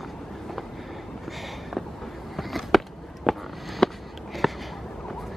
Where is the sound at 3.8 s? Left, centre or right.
Left.